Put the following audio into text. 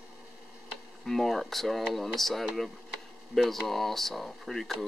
Marks are all on the side of the bezel also. Pretty cool.